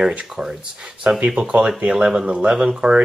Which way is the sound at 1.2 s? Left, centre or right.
Centre.